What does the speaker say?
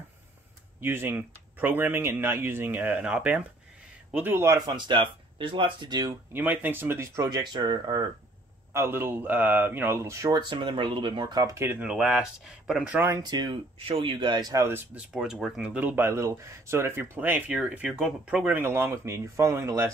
Using programming and not using an op-amp. We'll do a lot of fun stuff. There's lots to do. You might think some of these projects are a little, a little short. Some of them are a little bit more complicated than the last. But I'm trying to show you guys how this board's working little by little, so that if you're playing, if you're programming along with me and you're following the